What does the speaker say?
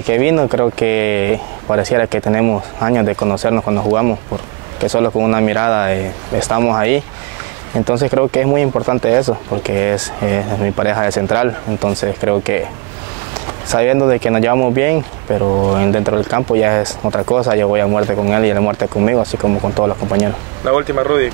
Que vino, creo que pareciera que tenemos años de conocernos cuando jugamos, porque solo con una mirada estamos ahí. Entonces creo que es muy importante eso, porque es mi pareja de central. Entonces creo que sabiendo de que nos llevamos bien, pero dentro del campo ya es otra cosa, yo voy a muerte con él y él a muerte conmigo, así como con todos los compañeros. La última, Rudy.